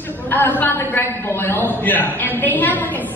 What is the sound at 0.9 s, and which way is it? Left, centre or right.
A woman's voice, left.